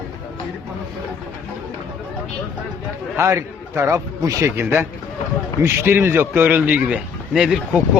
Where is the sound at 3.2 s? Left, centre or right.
Right.